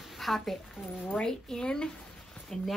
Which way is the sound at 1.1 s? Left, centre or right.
Centre.